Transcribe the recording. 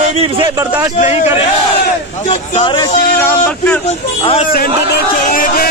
भी इसे बर्दाश्त नहीं करेगा। सारे श्री राम भक्त आज सेंट्रल बैंक चौराहे पे।